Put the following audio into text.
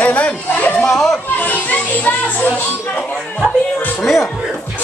Hey, Len, it's my hug. Come here.